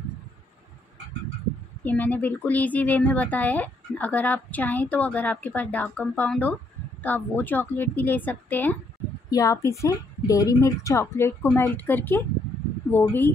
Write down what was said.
ये मैंने बिल्कुल इजी वे में बताया है। अगर आप चाहें तो, अगर आपके पास डार्क कंपाउंड हो तो आप वो चॉकलेट भी ले सकते हैं, या आप इसे dairy milk chocolate को मेल्ट करके वो भी।